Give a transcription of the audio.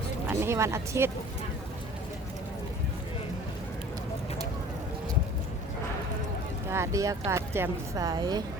วันนี้วันอาทิตย์ อากาศดีอากาศแจ่มใส